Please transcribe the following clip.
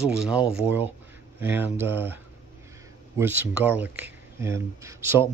In olive oil and with some garlic and salt.